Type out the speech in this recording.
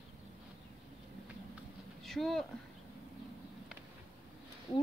Şu.